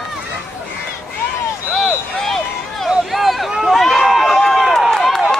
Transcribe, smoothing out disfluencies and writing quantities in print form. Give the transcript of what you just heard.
Go, go, go!